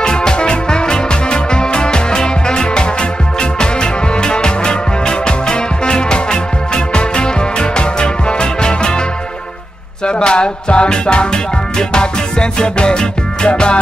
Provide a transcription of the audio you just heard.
It's about time you act sensibly. It's about